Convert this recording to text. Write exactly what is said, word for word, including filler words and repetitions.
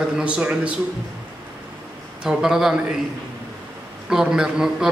Noo soo celiso tababaradan ay dhowr meer dhowr.